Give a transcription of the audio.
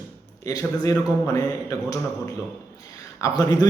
এর সাথে যে এরকম মানে একটা ঘটনা ঘটলো, আপনার হৃদয়।